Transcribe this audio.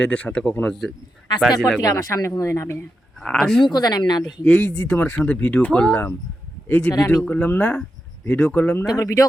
এদের সাথে কখনো বাজি লাগবে আজকের পর থেকে আমার সামনে কোনোদিন আবি না, তোর মুখও যেন আমি না দেখি। এই যে তোমার সাথে ভিডিও করলাম, এই যে ভিডিও করলাম না, ভিডিও করলাম না। তারপর ভিডিও।